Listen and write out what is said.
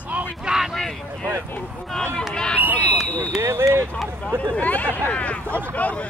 Oh, we got me! Oh, we got me! Talk about it.